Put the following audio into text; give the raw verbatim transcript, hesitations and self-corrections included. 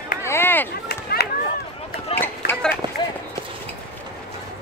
Bien. Otra.